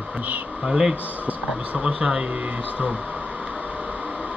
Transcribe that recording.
Pang lights, gusto ko siya i-strobe.